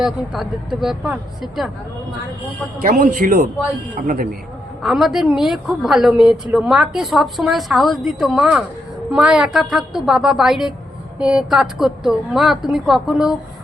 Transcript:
এখন তাদের তো ব্যাপার সেটা। কেমন ছিল আপনাদের মেয়ে? আমাদের মেয়ে খুব ভালো মেয়ে ছিল। মাকে সব সময় সাহস দিত। মা একা থাকতো, বাবা বাইরে কাজ করতো। মা তুমি কখনো